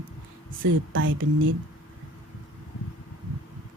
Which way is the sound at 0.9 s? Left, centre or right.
Right.